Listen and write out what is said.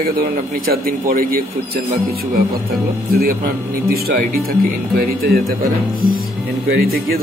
ধরুন আপনি 4 দিন পরে গিয়ে খুঁজছেন বা কিছু ব্যাপার থাকলো, যদি আপনার নির্দিষ্ট আইডি থাকে এনকোয়ারিতে যেতে পারেন। এনকোয়ারিতে গিয়ে।